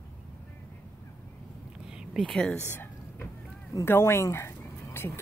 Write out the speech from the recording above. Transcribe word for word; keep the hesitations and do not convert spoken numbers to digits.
Because going to